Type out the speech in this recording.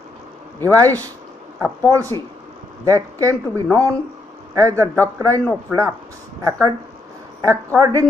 Devised a policy that came to be known as the doctrine of lapse. According